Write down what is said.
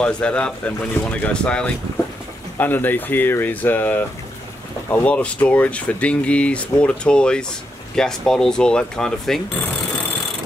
Close that up, and when you want to go sailing. Underneath here is a lot of storage for dinghies, water toys, gas bottles, all that kind of thing.